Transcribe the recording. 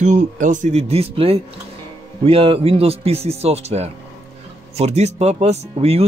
QLCD display via Windows PC software. For this purpose, we